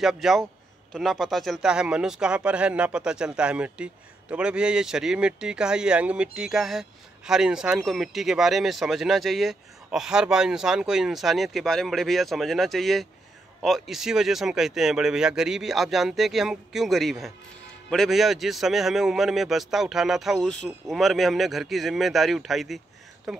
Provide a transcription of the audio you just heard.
जब जाओ तो ना पता चलता है मनुष्य कहाँ पर है, ना पता चलता है मिट्टी। तो बड़े भैया ये शरीर मिट्टी का है, ये अंग मिट्टी का है। हर इंसान को मिट्टी के बारे में समझना चाहिए और हर बार इंसान को इंसानियत के बारे में बड़े भैया समझना चाहिए। और इसी वजह से हम कहते हैं बड़े भैया गरीबी, आप जानते हैं कि हम क्यों गरीब हैं बड़े भैया। जिस समय हमें उम्र में बस्ता उठाना था उस उम्र में हमने घर की जिम्मेदारी उठाई थी, तो हम।